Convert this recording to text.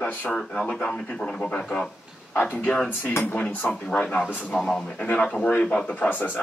That shirt and I looked at how many people are going to go back up. I can guarantee winning something right now. This is my moment. And then I can worry about the process.